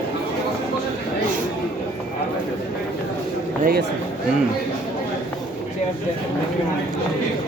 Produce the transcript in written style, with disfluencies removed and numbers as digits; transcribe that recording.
হয়ে গেছে। হুম।